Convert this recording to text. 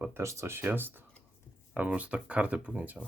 Bo też coś jest. Albo po prostu tak karty pogniecione.